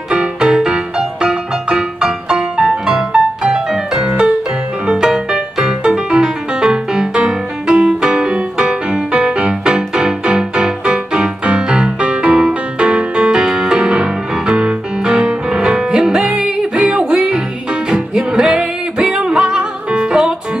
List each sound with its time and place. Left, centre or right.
0.1 s music: centre